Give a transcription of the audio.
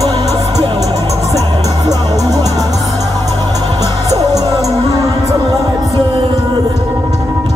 Glass buildings and throw rocks. So I moved to Leipzig.